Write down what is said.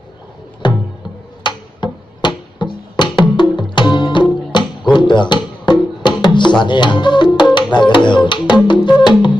Gondang Saniang Naga Laut.